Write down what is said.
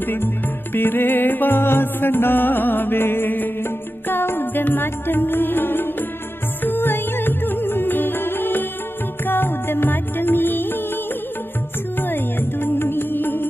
පිරේ වාසනාවේ. කවුද මට මේ සුවය දුන්නේ? කවුද මට මේ සුවය දුන්නේ?